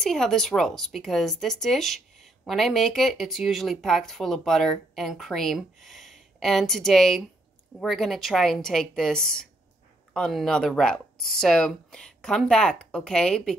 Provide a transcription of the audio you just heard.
See how this rolls, because this dish, when I make it, it's usually packed full of butter and cream. And today we're going to try and take this on another route. So come back, okay?